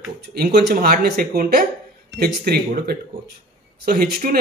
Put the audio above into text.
ఇంకొంచెం హార్డ్నెస్ ఎక్కువ ఉంటే H3 కూడా పెట్టుకోవచ్చు. So H2.